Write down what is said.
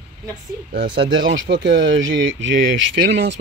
Merci. Ça te dérange pas que je filme en ce